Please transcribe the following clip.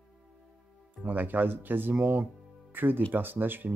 On a quasiment que des personnages féminins.